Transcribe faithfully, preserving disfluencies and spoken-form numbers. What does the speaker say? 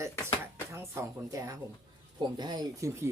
ทั้งสองคนแกล้งครับผม ผมจะให้ทีมพี